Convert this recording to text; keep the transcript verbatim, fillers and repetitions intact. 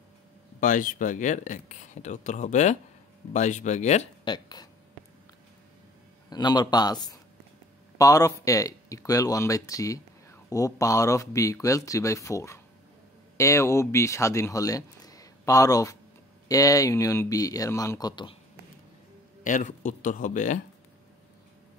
বাইশ ভাগের এক। এটার উত্তর হবে বাইশ ভাগের এক। নাম্বার পাঁচ, power of A equal one by three O power of B equal three by four. A O B স্বাধীন হলে power of A union B এর মান কত? এর উত্তর হবে।